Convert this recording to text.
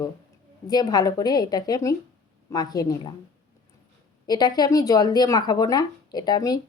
দিয়ে ভালো করে এটাকে আমি মাখিয়ে নিলাম। এটাকে আমি জল দিয়ে মাখাবো না, এটা আমি।